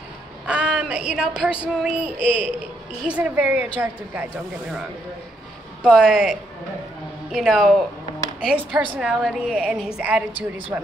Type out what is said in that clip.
You know, personally, he's a very attractive guy, don't get me wrong. But, you know, his personality and his attitude is what